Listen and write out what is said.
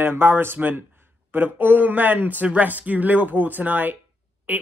Embarrassment. But of all men to rescue Liverpool tonight, it